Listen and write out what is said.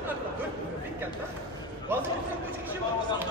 Dur, dikkat lan. Bazı bir kişi var.